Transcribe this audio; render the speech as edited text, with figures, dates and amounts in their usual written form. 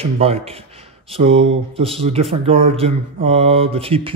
Bike. So this is a different guard than the TP.